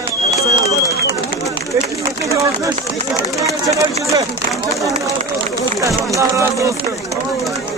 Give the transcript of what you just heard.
Ekibimize bir alkış. Geçen herkese. Allah razı olsun.